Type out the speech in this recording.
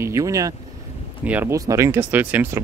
Июня, и арбуз на рынке стоит 70 рублей.